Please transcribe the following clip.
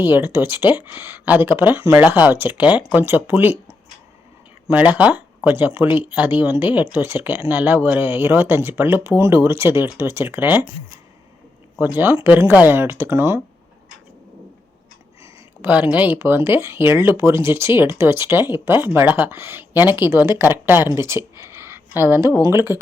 எடுத்து வச்சுட்டு அதுக்கப்புறம் மிளகா வச்சுருக்கேன். கொஞ்சம் புளி, மிளகா கொஞ்சம் புளி அதையும் வந்து எடுத்து வச்சுருக்கேன். நல்லா ஒரு 25 பல் பூண்டு உரித்தது எடுத்து வச்சுருக்கிறேன். கொஞ்சம் பெருங்காயம் எடுத்துக்கணும். பாருங்கள், இப்போ வந்து எள்ளு பொரிஞ்சிருச்சு, எடுத்து வச்சுட்டேன். இப்போ மிளகா எனக்கு இது வந்து கரெக்டாக இருந்துச்சு. அது வந்து உங்களுக்கு.